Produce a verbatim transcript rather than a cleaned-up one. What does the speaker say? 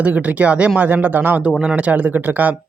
அழுதுகிட்டு இருக்கியோ அதே மாதிரி தான்டா தனா வந்து ஒன்று நினச்சி அழுதுகிட்டு இருக்கா.